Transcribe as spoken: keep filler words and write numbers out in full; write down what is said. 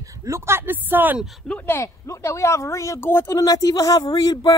Look at the sun. Look there. Look there. We have real goat. We do not even have real bird.